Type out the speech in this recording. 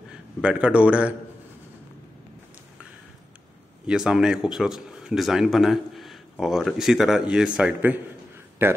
Bed का door है, ये सामने एक खूबसूरत डिज़ाइन बना है और इसी तरह ये साइड पे।